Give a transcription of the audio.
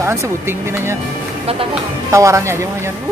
Apaan sebuting pinanya? Batagor. Tawarannya aja makanya.